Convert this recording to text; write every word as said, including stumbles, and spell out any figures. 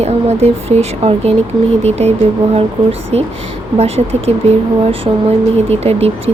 আমাদের fresh organic মেহেদিটাই ব্যবহার করছি। বাসা থেকে বের হওয়ার সময় মেহেদিটা ডিপ।